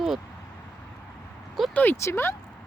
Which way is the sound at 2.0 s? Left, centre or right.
Left.